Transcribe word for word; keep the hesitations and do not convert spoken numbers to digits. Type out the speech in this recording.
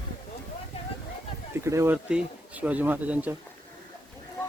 तिकडे वरती शिवाजी महाराजांच्या.